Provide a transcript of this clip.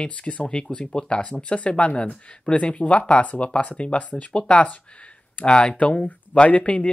Que são ricos em potássio. Não precisa ser banana. Por exemplo, uva passa. Uva passa tem bastante potássio. Então vai depender.